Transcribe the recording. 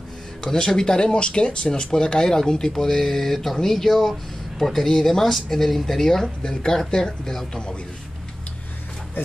Con eso evitaremos que se nos pueda caer algún tipo de tornillo, porquería y demás en el interior del cárter del automóvil. El